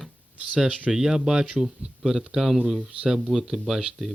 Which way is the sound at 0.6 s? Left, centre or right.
Right.